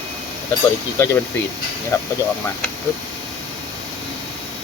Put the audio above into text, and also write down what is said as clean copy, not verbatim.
ถ้ากดอีกทีก็จะเป็น feed นี่ครับ ก็จะออกมาปึ๊บ